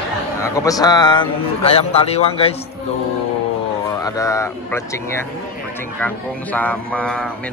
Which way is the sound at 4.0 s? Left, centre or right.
Centre.